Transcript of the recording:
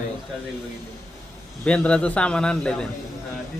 बेंद्राचं सामान आणलंय त्यांनी.